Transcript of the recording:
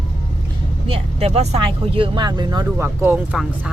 เนี่ย แต่ว่าทรายเขาเยอะมากเลยเนาะดูว่ากองฝั่งซ้าย